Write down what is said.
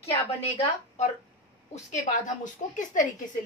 क्या बनेगा और उसके बाद हम उसको किस तरीके से।